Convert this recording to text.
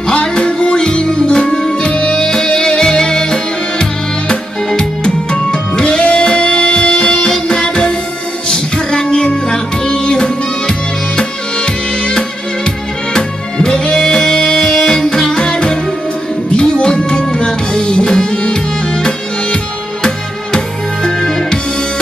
알고 있는데 왜 나를 사랑했나요? 왜 나를 미워했나요?